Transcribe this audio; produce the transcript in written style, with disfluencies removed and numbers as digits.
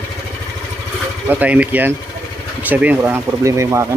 Patahimik yan. Ibig sabihin, wala nang problema yung makina.